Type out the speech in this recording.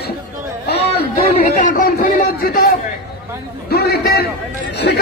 আজ দুর্নীতিতে আকণ্ঠ নিমজ্জিত, দুর্নীতির।